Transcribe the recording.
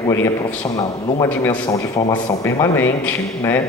Categoria profissional numa dimensão de formação permanente, né?